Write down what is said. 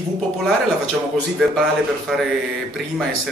TV Popolare la facciamo così verbale per fare prima, essere